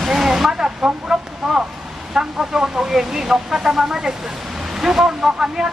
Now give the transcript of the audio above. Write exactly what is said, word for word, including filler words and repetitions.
えー、まだトンブロックもサンゴ礁の上に乗っかったままです。ジュゴンの羽。